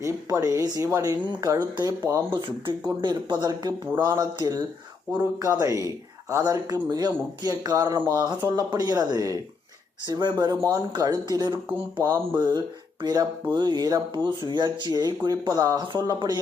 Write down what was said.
இப்படி சிவனின் கழுத்தை பாம்பு சுற்றி கொண்டு இருப்பதற்கு புராணத்தில் ஒரு கதை அதற்கு மிக முக்கிய காரணமாக சொல்லப்படுகிறது. சிவபெருமான் கழுத்தில் இருக்கும் பாம்பு பிறப்பு, இறப்பு, சுழற்சியை குறிப்பதாக சொல்லப்படுகிறது.